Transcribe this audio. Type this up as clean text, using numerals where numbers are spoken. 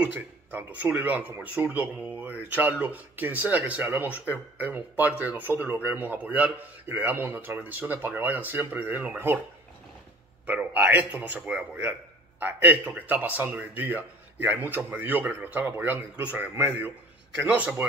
Guste, tanto Sullivan como el zurdo, como Charlo, quien sea que sea, hemos parte de nosotros y lo queremos apoyar y le damos nuestras bendiciones para que vayan siempre y den lo mejor. Pero a esto no se puede apoyar. A esto que está pasando hoy en día, y hay muchos mediocres que lo están apoyando incluso en el medio, que no se puede.